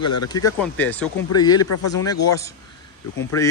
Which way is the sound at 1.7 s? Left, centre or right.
Left.